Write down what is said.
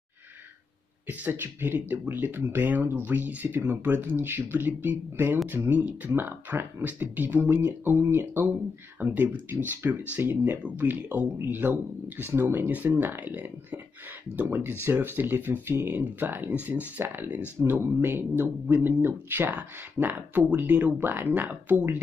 It's such a pity that we live in boundaries. If you're my brother, you should really be bound to me, to my promise that even when you're on your own, I'm there with you in spirit, so you're never really all alone. 'Cause no man is an island. No one deserves to live in fear and violence and silence. No man, no women, no child. Not for a little while, not for a